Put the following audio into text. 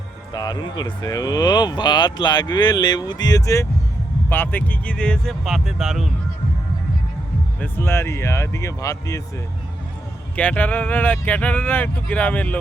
দারুণ করেছে। ও ভাত লাগবে, লেবু দিয়েছে, পাতে কি কি দিয়েছে, পাতে দারুণ বেসলারি, আর এদিকে ভাত দিয়েছে। ক্যাটারাররা একটু গ্রামের লোক।